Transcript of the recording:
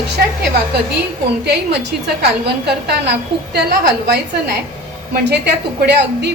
लक्षात ठेवा, कधी कोणत्याही मच्छीचं कालवण करताना खूप त्याला हलवायचं नाही, म्हणजे त्या तुकड्या अगदी.